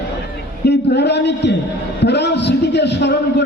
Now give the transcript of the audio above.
এই পৌরাণিককে, পুরাণ স্মৃতিকে স্মরণ করে।